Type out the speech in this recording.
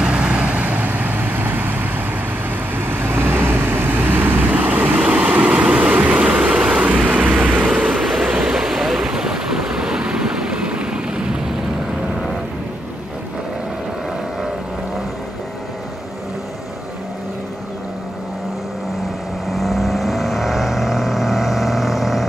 (no speech)